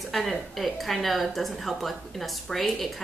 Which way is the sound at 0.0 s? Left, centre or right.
Centre.